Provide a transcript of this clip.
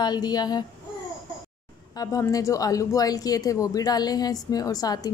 डाल दिया है। अब हमने जो आलू बॉईल किए थे वो भी डाले हैं इसमें, और साथ ही।